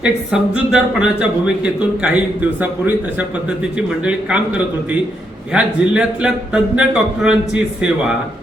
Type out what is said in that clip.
एक समजूतदारपणाच्या भूमिकेतून काही दिवसापूर्वी तशा पद्धतीची मंडळी काम करत होती. ह्या जिल्ह्यातल्या तज्ज्ञ डॉक्टरांची सेवा.